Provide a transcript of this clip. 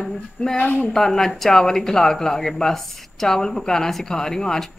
मैं हूँ ताना चावल ही खिला खिला के, बस चावल पकाना सिखा रही हूँ आज।